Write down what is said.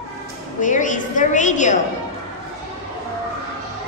Where is the radio?